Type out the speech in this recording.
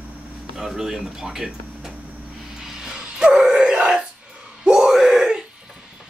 Not really in the pocket. Penis!